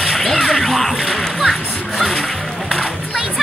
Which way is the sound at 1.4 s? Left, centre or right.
Centre.